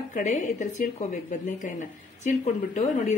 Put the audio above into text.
ಕಡೆ ಈ ತರ ಸೀಳ್ಕೋಬೇಕು ಬದನೆಕಾಯಿನ. ಸೀಳ್ಕೊಂಡ್ಬಿಟ್ಟು ನೋಡಿ.